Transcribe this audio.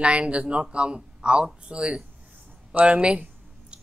Line does not come out. So for me.